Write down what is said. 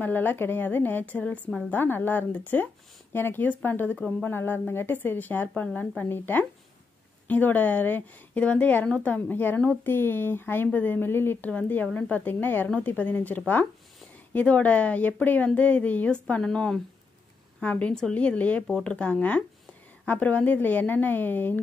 ஸ்மெல்லெல்லாம் கிடையாது, natural smell தான். நல்லா இருந்துச்சு. எனக்கு யூஸ் பண்ணுறதுக்கு ரொம்ப நல்லா இருந்தங்காட்டி சரி ஷேர் பண்ணலான்னு பண்ணிட்டேன். இது வந்து 250 மில்லி லிட்டர் வந்து எவ்வளோன்னு பார்த்தீங்கன்னா 215 ரூபா. இதோட எப்படி வந்து இது யூஸ் பண்ணணும் அப்படின்னு சொல்லி இதுலேயே போட்டிருக்காங்க. அப்புறம் வந்து இதில் என்னென்ன